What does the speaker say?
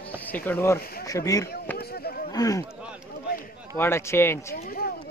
Second over Shabir. What a change.